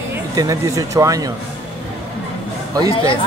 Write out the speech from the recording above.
Y tenés 18 años. ¿Oíste?